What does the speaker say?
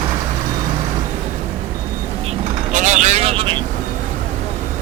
Thomas, Eric.